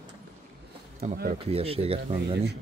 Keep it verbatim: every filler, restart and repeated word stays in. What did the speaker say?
Nem akarok hülyeséget mondani.